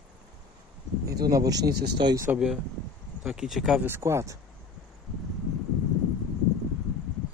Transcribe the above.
I tu na bocznicy stoi sobie taki ciekawy skład.